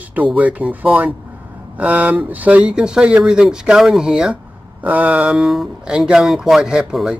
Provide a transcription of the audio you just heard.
Still working fine. So you can see everything's going here and going quite happily.